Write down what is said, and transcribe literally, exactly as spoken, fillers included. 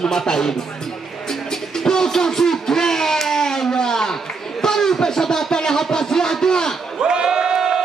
Mata eles. Poucas ideias! Barulho pra essa batalha, rapaziada!